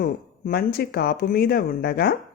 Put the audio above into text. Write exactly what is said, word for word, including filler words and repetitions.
మంచి కాపు మీద ఉండగా.